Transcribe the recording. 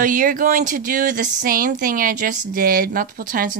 So you're going to do the same thing I just did multiple times.